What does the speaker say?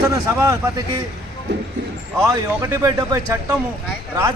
సభాపతికి 1/70 చట్టము.